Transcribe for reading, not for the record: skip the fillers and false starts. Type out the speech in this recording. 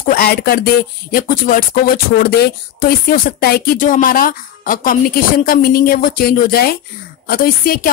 को ऐड कर दे या कुछ वर्ड्स को वो छोड़ दे, तो इससे हो सकता है कि जो हमारा कम्युनिकेशन का मीनिंग है वो चेंज हो जाए। तो इससे क्या